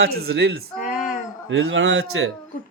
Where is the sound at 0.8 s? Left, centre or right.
Left.